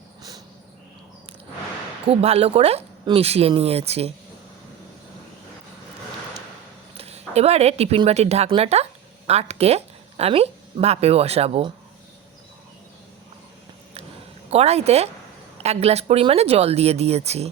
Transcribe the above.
খুব ভালো করে মিশিয়ে নিয়েছি। এবারে টিফিন বাটির ঢাকনাটা আটকে আমি ভাপে বসাবো। কড়াইতে এক গ্লাস পরিমাণে জল দিয়ে দিয়েছি।